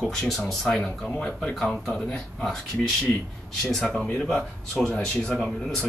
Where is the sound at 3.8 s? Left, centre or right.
Centre.